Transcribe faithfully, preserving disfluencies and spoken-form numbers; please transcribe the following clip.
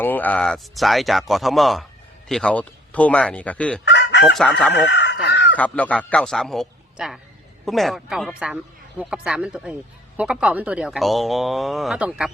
อ่าสายจากกทมที่เขาโทรมานี่ก็คือ หกสามสามหก จ้ะ ครับแล้วก็เก้าสามหก จ้ะ คุณแม่ เก้ากับสามหกกับสามมันตัวเอ้ยหกกับเก้ามันตัวเดียวกัน อ๋อ เขาต้องกลับ